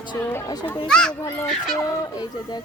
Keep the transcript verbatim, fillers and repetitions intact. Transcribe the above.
আশা করি সবাই ভালো আছো। এই যে।